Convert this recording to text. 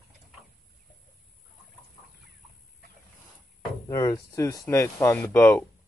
There is two snakes on the boat.